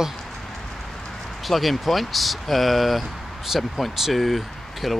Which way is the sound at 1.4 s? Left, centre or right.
Centre.